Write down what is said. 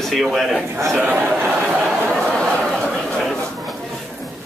See a wedding. So.